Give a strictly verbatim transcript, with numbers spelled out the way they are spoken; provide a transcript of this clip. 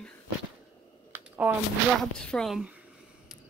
Oh, I'm wrapped from.